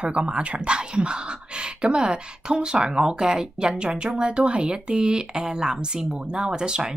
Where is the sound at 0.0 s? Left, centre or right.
Right.